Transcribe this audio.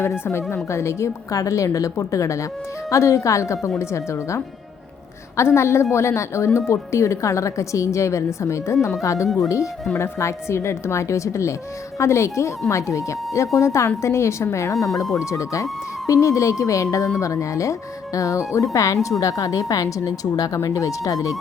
വരുന്ന സമയത്ത് നമുക്കതിലേക്ക് കടലയുണ്ടല്ലോ, പൊട്ടുകടല, അതൊരു 1/4 കപ്പും കൂടി ചേർത്ത് കൊടുക്കാം. അത് നല്ലതുപോലെ ഒന്ന് പൊട്ടി ഒരു കളറൊക്കെ ചേഞ്ചായി വരുന്ന സമയത്ത് നമുക്കതും കൂടി നമ്മുടെ ഫ്ലാക്സ് സീഡ് എടുത്ത് മാറ്റി വെച്ചിട്ടില്ലേ അതിലേക്ക് മാറ്റി വയ്ക്കാം. ഇതൊക്കെ ഒന്ന് തണുത്തതിന് ശേഷം വേണം നമ്മൾ പൊടിച്ചെടുക്കാൻ. പിന്നെ ഇതിലേക്ക് വേണ്ടതെന്ന് പറഞ്ഞാൽ ഒരു പാൻ ചൂടാക്കാം. അതേ പാൻ തന്നെ ചൂടാക്കാൻ വേണ്ടി വെച്ചിട്ട് അതിലേക്ക്